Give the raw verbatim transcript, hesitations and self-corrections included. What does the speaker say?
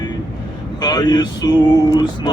Хай Ісус.